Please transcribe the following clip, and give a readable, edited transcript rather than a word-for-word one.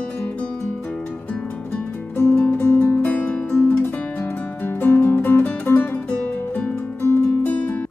(no speech)